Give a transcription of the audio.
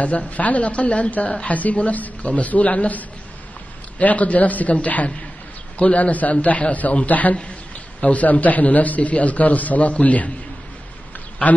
هذا، فعلى الأقل أنت حسيب نفسك ومسؤول عن نفسك. اعقد لنفسك امتحان، قل أنا سأمتحن أو سأمتحن نفسي في أذكار الصلاة كلها.